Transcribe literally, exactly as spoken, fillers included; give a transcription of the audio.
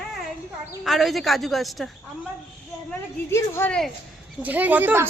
আর ওই যে কাজু গাছটা। আমার মানে দিদির ঘরে কত।